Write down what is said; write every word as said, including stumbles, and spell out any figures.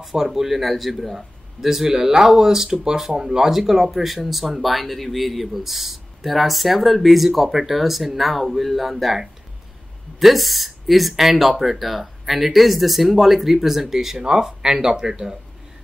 For Boolean algebra. This will allow us to perform logical operations on binary variables. There are several basic operators and now we'll learn that. This is AND operator and it is the symbolic representation of AND operator.